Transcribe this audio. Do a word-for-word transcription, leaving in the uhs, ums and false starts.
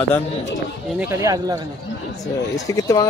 दांत? ये करिए अगला। अच्छा, इसके कितने मांग?